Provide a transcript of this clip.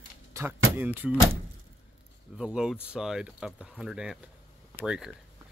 Tucked into the load side of the 100 amp breaker.